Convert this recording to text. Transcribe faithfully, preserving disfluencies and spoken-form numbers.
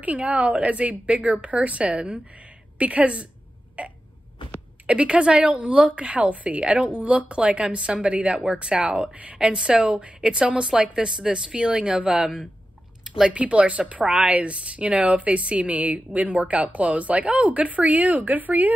Working out as a bigger person because because I don't look healthy. I don't look like I'm somebody that works out. And so it's almost like this this feeling of um like people are surprised, you know, if they see me in workout clothes, like, oh, good for you, good for you.